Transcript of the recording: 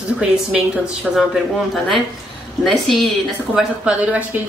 Do conhecimento antes de fazer uma pergunta, né? Nessa conversa com o Padura, eu acho que ele